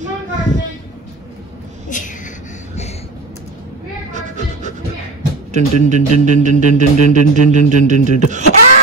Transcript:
Come on, Carson. Come here, Carson. Come here. Dun dun dun dun dun dun dun dun dun dun dun dun dun dun dun.